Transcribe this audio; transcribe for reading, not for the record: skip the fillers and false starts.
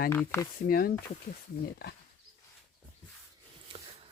많이 됐으면 좋겠습니다.